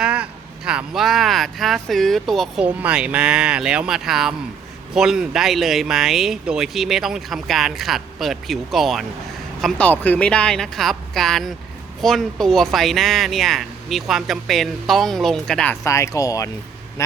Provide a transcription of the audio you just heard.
ถามว่าถ้าซื้อตัวโคมใหม่มาแล้วมาทำพ่นได้เลยไหม โดยที่ไม่ต้องทำการขัดเปิดผิวก่อนคำตอบคือไม่ได้นะครับ การพ่นตัวไฟหน้าเนี่ยมีความจำเป็นต้องลงกระดาษทรายก่อนนะ